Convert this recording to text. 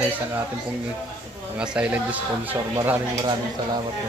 Sa ating pong mga silent sponsor. Maraming maraming salamat po.